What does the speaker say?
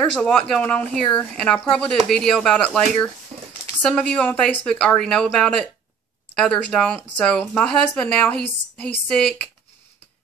There's a lot going on here, and I'll probably do a video about it later. Some of you on Facebook already know about it. Others don't. So my husband now, he's sick.